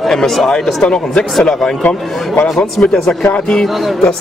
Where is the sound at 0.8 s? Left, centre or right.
Left.